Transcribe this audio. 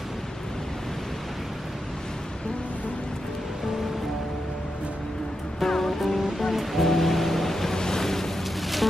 (no speech)